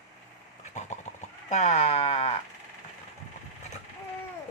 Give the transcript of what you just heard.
Tak.